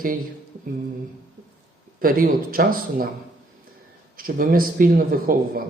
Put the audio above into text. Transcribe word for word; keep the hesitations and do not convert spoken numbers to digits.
Період часу нам, щоб ми спільно виховували.